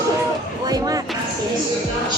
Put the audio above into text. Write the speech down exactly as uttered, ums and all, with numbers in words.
ไวมาก